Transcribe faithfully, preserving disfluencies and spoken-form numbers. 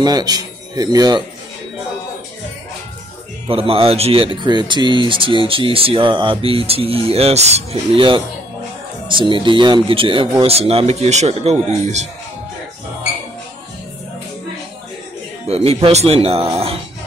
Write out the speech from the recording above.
Match, hit me up. Go to my I G at the Crib Tees, T H E C R I B T E S. Hit me up. Send me a D M, get your invoice, and I'll make you a shirt to go with these. But me personally, nah.